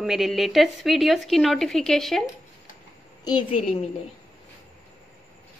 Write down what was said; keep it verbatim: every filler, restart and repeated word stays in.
मेरे latest videos की notification easily मिले।